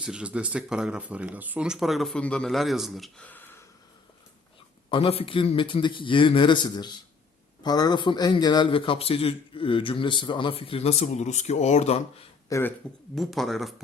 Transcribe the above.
Destek paragraflarıyla. Sonuç paragrafında neler yazılır? Ana fikrin metindeki yeri neresidir? Paragrafın en genel ve kapsayıcı cümlesi ve ana fikri nasıl buluruz ki oradan evet bu paragraf.